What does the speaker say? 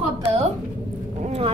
Prøv at bade.